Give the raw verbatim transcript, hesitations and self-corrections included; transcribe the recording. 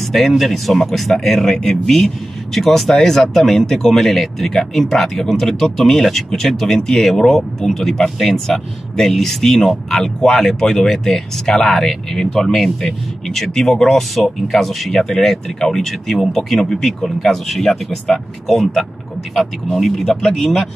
Extender, insomma questa R E V, ci costa esattamente come l'elettrica. In pratica con trentottomilacinquecentoventi euro, punto di partenza del listino al quale poi dovete scalare eventualmente l'incentivo grosso in caso scegliate l'elettrica o l'incentivo un pochino più piccolo in caso scegliate questa che conta a conti fatti come un'ibrida plug-in.